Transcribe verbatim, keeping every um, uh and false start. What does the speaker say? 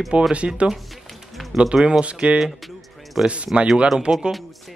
Pobrecito. Lo tuvimos que, pues, mayugar un poco.